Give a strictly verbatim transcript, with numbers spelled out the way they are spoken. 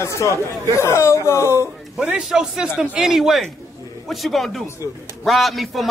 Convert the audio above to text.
But it's your system anyway. What you gonna do? Rob me for my